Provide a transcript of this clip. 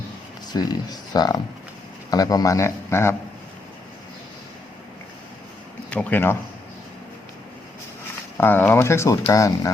4 3 อะไรประมาณนี้นะครับ โอเคเนาะเรามาเช็คสูตรกันนะ